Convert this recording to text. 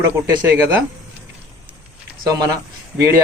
కూడా కుట్టేసాయి కదా. సో మన వీడియో.